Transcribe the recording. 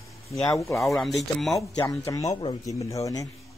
Ra quốc lộ làm đi 101, 100, 101 là chuyện bình thường em.